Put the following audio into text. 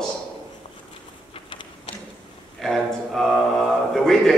And the way they